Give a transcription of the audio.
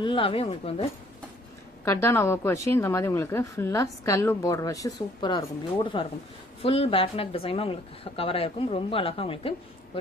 ஃபுல்லாகவே உங்களுக்கு வந்து கட்டான ஒர்க் வச்சு இந்த மாதிரி உங்களுக்கு ஃபுல்லாக ஸ்கல்லு பார்டர் வச்சு சூப்பராக இருக்கும், பியூட்டிஃபுல்லாக இருக்கும். Full back neck டிசைனாக உங்களுக்கு கவர் ஆயிருக்கும். ரொம்ப அழகாக உங்களுக்கு.